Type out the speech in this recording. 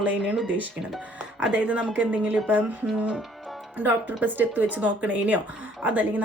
എന്നുള്ളതിനെയാണ് ഉദ്ദേശിക്കുന്നത്. അതായത് നമുക്ക് എന്തെങ്കിലും ഇപ്പം ഡോക്ടർ ഇപ്പം സ്റ്റെത്ത് വെച്ച് നോക്കണേനെയോ അതല്ലെങ്കിൽ.